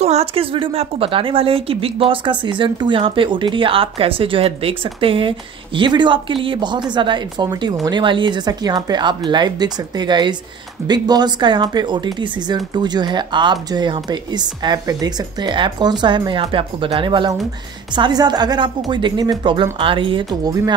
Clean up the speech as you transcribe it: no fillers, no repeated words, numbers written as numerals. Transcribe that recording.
तो आज के इस वीडियो में आपको बताने वाले हैं कि बिग बॉस का सीजन 2 यहाँ पे OTT आप कैसे जो है देख सकते हैं। ये वीडियो आपके लिए बहुत ही ज़्यादा इन्फॉर्मेटिव होने वाली है। जैसा कि यहाँ पे आप लाइव देख सकते हैं guys, big boss का यहाँ पे OTT season 2 जो है आप जो है यहाँ पे इस ऐप पे देख सकते हैं। ऐप कौन सा है मैं यहाँ पे आपको बताने वाला हूँ। साथ ही साथ अगर आपको कोई देखने में प्रॉब्लम आ रही है तो वो भी मैं